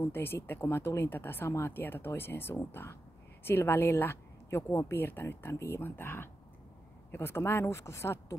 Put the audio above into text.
Tunteja sitten, kun mä tulin tätä samaa tietä toiseen suuntaan. Sillä välillä joku on piirtänyt tämän viivan tähän. Ja koska mä en usko.